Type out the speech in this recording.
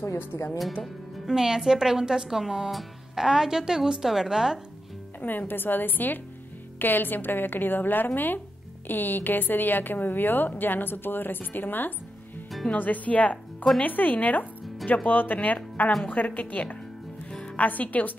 Y hostigamiento. Me hacía preguntas como, ah, yo te gusto, ¿verdad? Me empezó a decir que él siempre había querido hablarme y que ese día que me vio ya no se pudo resistir más. Nos decía, con ese dinero yo puedo tener a la mujer que quiera. Así que